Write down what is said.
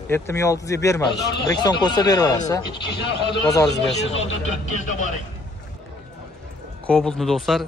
7600 ga bermadingiz. 1-2 so'm qo'shsa beraverasiz. Bozoringiz bersin. Cobaltni do'stlar.